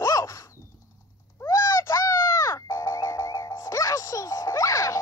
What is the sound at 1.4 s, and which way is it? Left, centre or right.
Music, left.